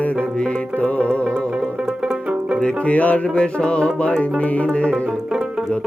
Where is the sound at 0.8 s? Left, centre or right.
Left.